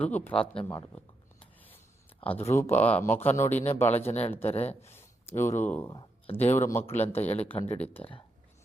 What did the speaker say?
ಪ್ರಾರ್ಥನೆ ಮಾಡಬೇಕು. ಅದು ರೂಪ ಮುಖ ನೋಡಿನೇ ಭಾಳ ಜನ ಹೇಳ್ತಾರೆ, ಇವರು ದೇವರ ಮಕ್ಕಳಂತ ಹೇಳಿ ಕಂಡುಹಿಡಿತಾರೆ.